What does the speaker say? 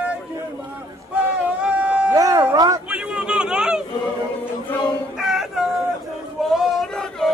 Yeah, Rock. Where you wanna go, dog? And I just wanna go.